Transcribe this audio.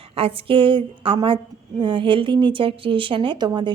আজকে আমার healthy nature ক্রিয়েশনে তোমাদের।